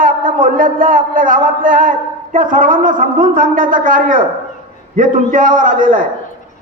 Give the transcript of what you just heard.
आपल्या मोहल्ल्यातले आहे, आपल्या गावातले आहेत, त्या सर्वांना समजून सांगण्याचं कार्य हे तुमच्यावर आलेलं आहे.